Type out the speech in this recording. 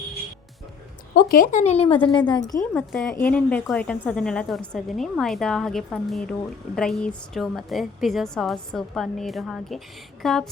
Okay, ನಾನಿಲ್ಲಿ ಮೊದಲನೇದಾಗಿ ಮತ್ತು ಏನೇನು ಬೇಕು ಐಟಮ್ಸ್ ಅದನ್ನೆಲ್ಲ ತೋರಿಸ್ತಾ ಇದ್ದೀನಿ. ಮೈದಾ, ಹಾಗೆ ಪನ್ನೀರು, ಡ್ರೈ is to, ಮತ್ತು ಪಿಜ್ಜಾ ಸಾಸು, ಪನ್ನೀರು, ಹಾಗೆ.